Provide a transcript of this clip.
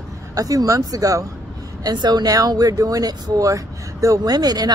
A few months ago. And so now we're doing it for the women. And